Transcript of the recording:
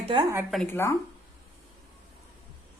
Add பண்ணிக்கலாம்.